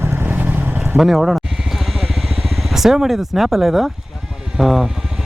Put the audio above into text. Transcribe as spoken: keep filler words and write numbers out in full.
ಬನ್ನಿ, ಹೊರಡೋಣ. ಸೇವ್ ಮಾಡಿ, ಇದು ಸ್ನ್ಯಾಪ್ ಅಲ್ಲ ಇದು? ಹಾಂ.